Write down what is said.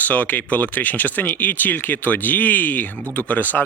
Все окей по електричній частині, і тільки тоді буду пересаджувати.